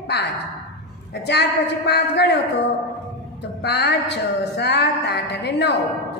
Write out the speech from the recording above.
5. 4 પછી 5 ગણ્યો તો 5, 6, 7, 8 અને 9.